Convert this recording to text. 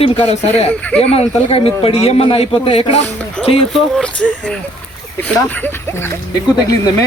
కాదు సరే, ఏమన్నా తలకాయ మీద పడి ఏమన్నా అయిపోతే ఎక్కడ చెయ్యొద్దు. ఇక్కడ ఎక్కువ తగిలిందమే.